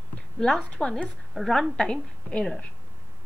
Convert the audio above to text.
The last one is runtime error.